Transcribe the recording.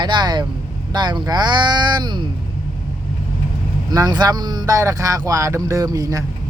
ได้เหมือนกัน หนังซ้ำได้ราคากว่าเดิมๆอีกนะ